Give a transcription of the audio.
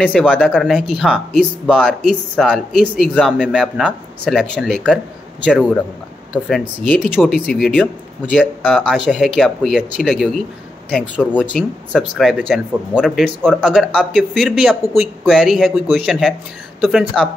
से वादा करना है कि हाँ, इस बार, इस साल, इस एग्ज़ाम में मैं अपना सिलेक्शन लेकर ज़रूर रहूँगा। तो फ्रेंड्स, ये थी छोटी सी वीडियो, मुझे आशा है कि आपको ये अच्छी लगी होगी। Thanks for watching, subscribe the channel for more updates. और अगर आपके फिर भी आपको कोई क्वेरी है, कोई क्वेश्चन है, तो फ्रेंड्स आप।